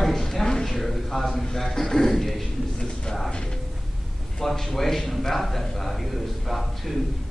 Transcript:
Average temperature of the cosmic background radiation is this value. Fluctuation about that value is about 2